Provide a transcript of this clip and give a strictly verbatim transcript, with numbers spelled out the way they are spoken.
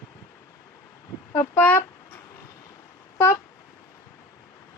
Pop, pop.